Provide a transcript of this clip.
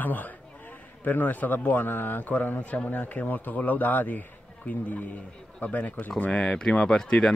Per noi è stata buona, ancora non siamo neanche molto collaudati, quindi va bene così. Come prima partita.